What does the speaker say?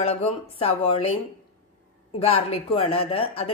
മുളകും സവോളയും ഗാർലിക്കുമാണ് അത്.